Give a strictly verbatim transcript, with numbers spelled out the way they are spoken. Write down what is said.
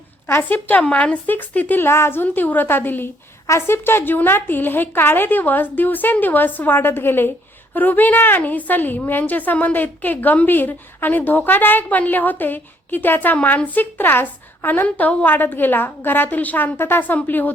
आसिफच्या मानसिक स्थितीला अजून तीव्रता दिली. आसिफच्या जीवनातील हे काळे दिवस दिवसेंदिवस वाढत गेले. रुबीना आणि सलीम यांचे संबंध इतके गंभीर आणि धोकादायक बनले होते की त्याचा मानसिक त्रास अनंत वाढत गेला. घरातील शांतता संपली होती.